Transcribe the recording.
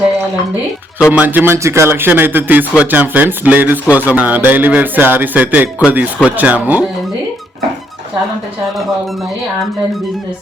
చేయాలండి. సో మంచి మంచి కలెక్షన్ అయితే తీసుకొచ్చాం ఫ్రెండ్స్. లేడీస్ కోసం డైలీ వేర్ శారీస్ అయితే ఎక్కువ తీసుకొచ్చాము. చాలా అంటే చాలా బాగున్నాయి. Online business.